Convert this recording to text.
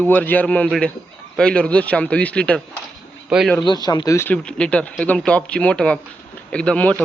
Pure German breed. पहिल्यावर दूध क्षमता 20 litre, पहिल्यावर दूध क्षमता 20 लिटर. एकदम टॉपची, मोठं माप, एकदम मोठं.